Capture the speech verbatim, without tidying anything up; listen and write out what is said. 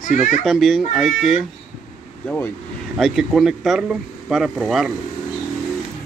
Sino que también hay que, ya voy, hay que conectarlo para probarlo.